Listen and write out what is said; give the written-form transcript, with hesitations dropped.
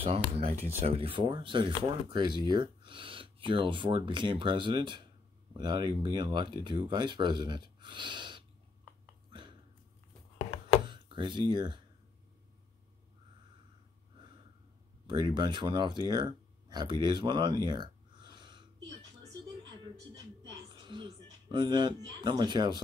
Song from 1974. 74, crazy year. Gerald Ford became president without even being elected to vice president. Crazy year. Brady Bunch went off the air. Happy Days went on the air. Feel closer than ever to the best music. Other than that, not much else.